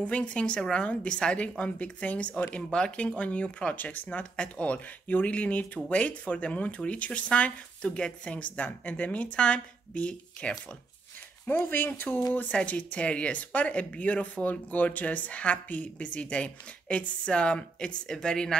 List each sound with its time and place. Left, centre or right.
0.0 s speech: left
3.7 s speech: left
4.2 s speech: left
11.4 s speech: left
12.5 s speech: left